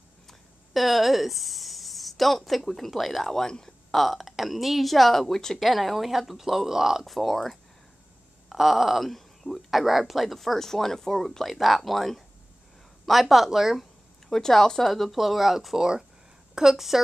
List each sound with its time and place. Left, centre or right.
0.3 s speech: centre
14.3 s a woman's voice: centre